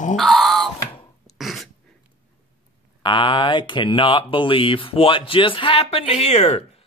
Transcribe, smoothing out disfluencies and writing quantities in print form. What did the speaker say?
I cannot believe what just happened here.